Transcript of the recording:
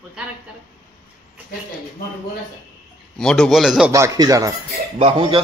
કારક કારક. મોઢું બોલે છે. મોઢું બોલે જો બા ખીજાણા. બા હું.